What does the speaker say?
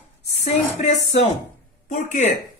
Sem pressão. Por quê?